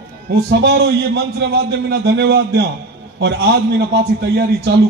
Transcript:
हूँ सबां रो ये मंच रे माध्यम में धन्यवाद द्यां और आज मैं पाछी तैयारी चालू।